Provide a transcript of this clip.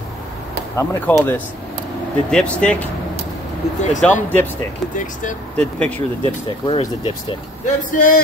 I'm going to call this the dipstick. The dumb dipstick. The dick stick? The picture of the dipstick. Where is the dipstick? Dipstick!